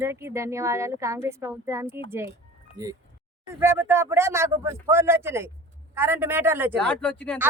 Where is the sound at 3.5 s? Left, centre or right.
Centre.